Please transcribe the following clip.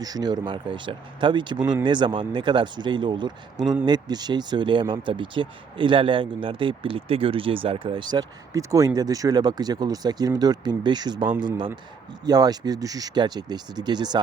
Düşünüyorum arkadaşlar. Tabii ki bunun ne zaman, ne kadar süreyle olur, bunun net bir şey söyleyemem tabii ki. İlerleyen günlerde hep birlikte göreceğiz arkadaşlar. Bitcoin'de de şöyle bakacak olursak 24.500 bandından yavaş bir düşüş gerçekleştirdi gece.